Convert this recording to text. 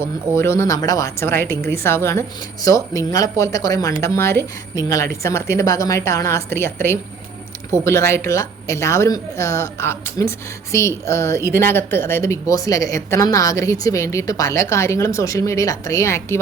ഓരോന്ന് നമ്മുടെ വാച്ചവറായിട്ട് ഇൻക്രീസ് ആവുകയാണ്. സോ നിങ്ങളെപ്പോലത്തെ കുറേ മണ്ടന്മാർ നിങ്ങൾ അടിച്ചമർത്തിയതിന്റെ ഭാഗമായിട്ടാണ് ആ സ്ത്രീ അത്രയും പോപ്പുലറായിട്ടുള്ള എല്ലാവരും മീൻസ് ഇതിനകത്ത്, അതായത് ബിഗ് ബോസിൽ എത്തണം എന്ന് ആഗ്രഹിച്ച് വേണ്ടിയിട്ട് പല കാര്യങ്ങളും സോഷ്യൽ മീഡിയയിൽ അത്രയും ആക്റ്റീവ്.